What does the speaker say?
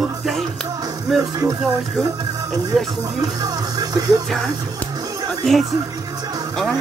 Today, middle school's always good, and yes indeed, the good times are dancing.